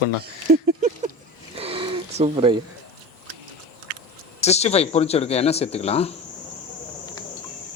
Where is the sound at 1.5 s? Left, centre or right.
Right.